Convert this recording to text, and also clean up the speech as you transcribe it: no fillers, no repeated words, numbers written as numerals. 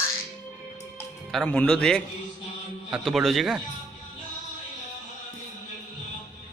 थारा मुंडो देख, अतो बड़ो जगह।